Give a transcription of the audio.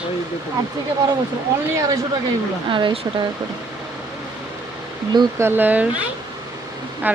8 থেকে 12 বছর, অনলি 250 টাকা এগুলো। 250 টাকা করে। Blue colour.